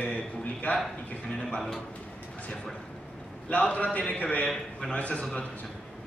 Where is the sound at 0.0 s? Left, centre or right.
Left.